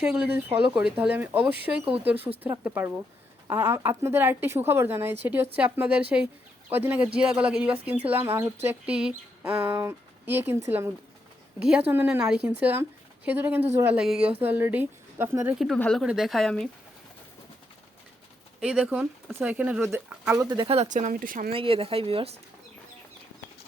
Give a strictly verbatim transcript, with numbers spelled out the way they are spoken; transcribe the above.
বিষয়গুলো যদি ফলো করি তাহলে আমি অবশ্যই কবুতর সুস্থ রাখতে পারবো। আর আপনাদের আরেকটি সুখবর জানাই, সেটি হচ্ছে আপনাদের সেই কদিন আগে জিরা গলা গিরিবাজ কিনছিলাম, আর হচ্ছে একটি ইয়ে কিনছিলাম, ঘিয়া চন্দনের নাড়ি কিনছিলাম, সে দুটো কিন্তু জোড়া লেগে গেছে অলরেডি। তো আপনাদেরকে একটু ভালো করে দেখাই আমি। এই দেখুন, আচ্ছা এখানে রোদে আলোতে দেখা যাচ্ছে না, আমি একটু সামনে গিয়ে দেখাই ভিউয়ার্স।